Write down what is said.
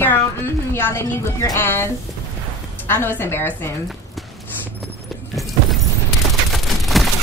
Girl, y'all let me whip your ass. I know it's embarrassing.